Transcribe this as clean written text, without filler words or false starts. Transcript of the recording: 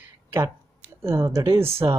That is